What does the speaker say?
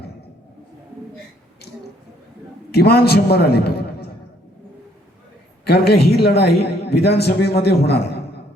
किमान 100 आली पाहिजे, कारण का ही लढाई विधानसभेमध्ये होणार आहे.